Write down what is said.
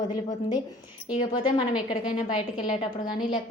వదిలిపోతుంది. ఇకపోతే మనం ఎక్కడికైనా బయటకు వెళ్ళేటప్పుడు కానీ లేకపోతే.